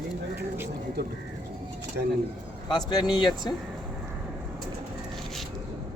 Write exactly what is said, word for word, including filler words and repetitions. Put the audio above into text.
First player নিয়ে যাচ্ছে।